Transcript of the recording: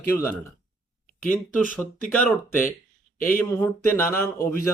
কেউ জানে না। কিন্তু সত্যিকার অর্থে এই মুহূর্তে নানান অভিযান।